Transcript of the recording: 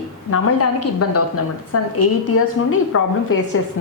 నమలడానికి ఇబ్బంది అవుతుంది అనమాట. 8 ఇయర్స్ నుండి ఈ ప్రాబ్లం ఫేస్ చేస్తున్నారు.